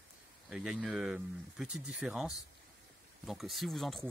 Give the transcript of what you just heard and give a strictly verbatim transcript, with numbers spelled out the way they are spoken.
Il y a une petite différence. Donc si vous en trouvez,